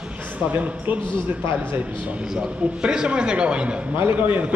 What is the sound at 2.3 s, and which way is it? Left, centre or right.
A man's voice, centre.